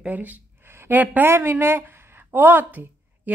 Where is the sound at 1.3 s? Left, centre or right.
Right.